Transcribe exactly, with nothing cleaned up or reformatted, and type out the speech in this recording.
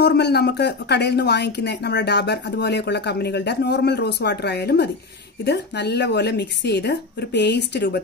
Normal നമുക്ക് കടയിൽ നിന്ന് വാങ്ങിക്കുന്ന നമ്മുടെ ഡാബർ അതുപോലെയൊക്കെയുള്ള കമ്പനികളുടെ normal rose water ആയാലും മതി. ഇത് നല്ലപോലെ മിക്സ് ചെയ്ത് ഒരു പേസ്റ്റ് രൂപത്തിൽ.